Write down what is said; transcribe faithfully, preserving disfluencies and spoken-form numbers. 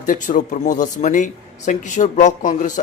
ಅಧ್ಯಕ್ಷರು ಪ್ರಮೋದ್ ಹೊಸಮನಿ, ಸಂಕೇಶ್ವರ ಬ್ಲಾಕ್ ಕಾಂಗ್ರೆಸ್.